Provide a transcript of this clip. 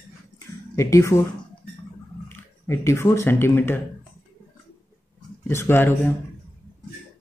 84 centimetre square हो गया।